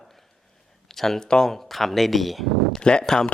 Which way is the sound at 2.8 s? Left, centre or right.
Left.